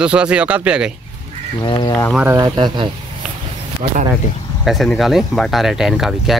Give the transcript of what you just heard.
280 औकात पे आ गई। हमारा रेट ऐसा है, बाटा रेट है। पैसे निकालें, बाटा रेट है इनका भी। क्या?